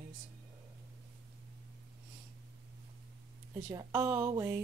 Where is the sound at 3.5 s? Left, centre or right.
Centre.